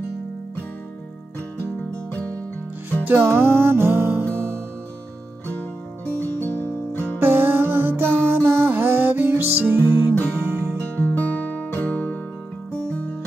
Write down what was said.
Donna, Belladonna, have you seen me?